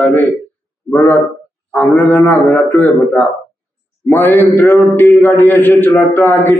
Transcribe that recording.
अरे बोला, हमने तो ना बेरा, तू ये बता। मैं एक ड्राइवर तीन गाड़ी ऐसे चलाता, आगे।